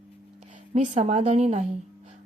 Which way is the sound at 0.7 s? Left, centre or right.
Right.